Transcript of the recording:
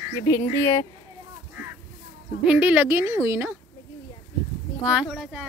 ये भिंडी है, भिंडी लगी नहीं हुई ना? लगी हुई है। कहाँ? थोड़ा सा।